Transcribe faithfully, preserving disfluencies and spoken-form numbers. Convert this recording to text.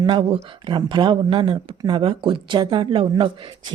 ఉన్నావు? రంభలా ఉన్నాను అనుకుంటున్నావా? కొజ్జా దాంట్లో ఉన్నావు.